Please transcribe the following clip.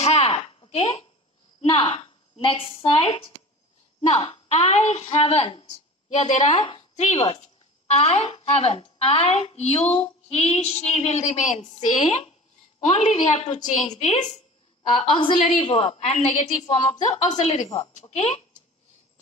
Have. Okay. Now, next side. Now, I haven't. Here there are three words. I haven't. I, you, he, she will remain same. Only we have to change this auxiliary verb and negative form of the auxiliary verb. Okay.